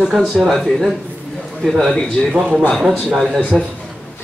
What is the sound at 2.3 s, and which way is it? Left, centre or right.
Speech, centre.